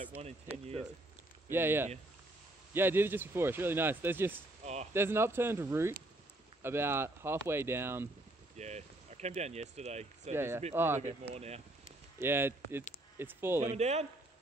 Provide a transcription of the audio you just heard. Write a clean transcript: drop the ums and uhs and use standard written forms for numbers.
Like 1 in 10 years. Yeah. Yeah, I did it just before. It's really nice. There's an upturned route about halfway down. Yeah, I came down yesterday, so there's a bit, probably a bit more now. Yeah, it's falling. Coming down?